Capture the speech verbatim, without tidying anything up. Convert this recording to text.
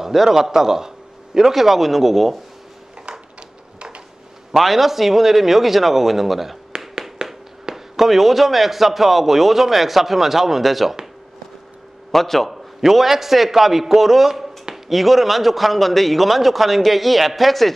내려갔다가 이렇게 가고 있는 거고, 마이너스 이분의 일이면 여기 지나가고 있는 거네. 그럼 요 점의 x좌표하고 요 점의 x좌표만 잡으면 되죠. 맞죠? 요 x의 값 이꼬르 이거를 만족하는 건데 이거 만족하는 게 이 에프엑스의